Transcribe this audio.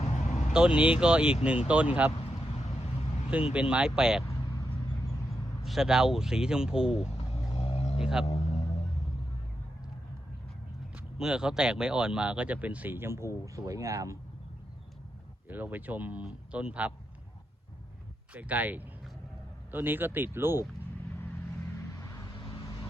ต้นนี้ก็อีกหนึ่งต้นครับ ซึ่งเป็นไม้แปลก สะเดาสีชมพู นี่ครับ เมื่อเขาแตกใบอ่อนมาก็จะเป็นสีชมพูสวยงาม เดี๋ยวเราไปชมต้นพับ ใกล้ๆ ต้นนี้ก็ติดลูก